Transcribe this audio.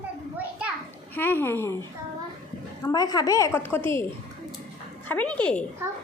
হ্যাঁ হ্যাঁ হ্যাঁ, আমবাই খাবে কতকতি খাবে নাকি?